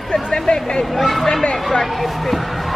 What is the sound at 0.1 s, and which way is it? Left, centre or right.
Speech, left.